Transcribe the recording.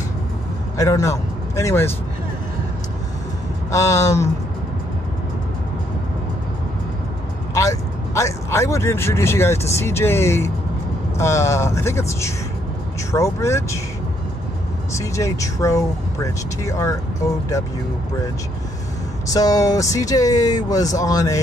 I don't know. Anyways, I would introduce you guys to CJ. I think it's Trowbridge. CJ Trowbridge, Trow Bridge. So CJ was on a